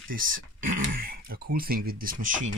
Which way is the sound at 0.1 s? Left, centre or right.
Right.